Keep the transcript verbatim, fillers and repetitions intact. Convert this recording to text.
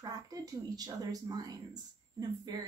Attracted to each other's minds in a very